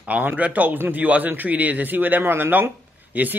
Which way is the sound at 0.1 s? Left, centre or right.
Right.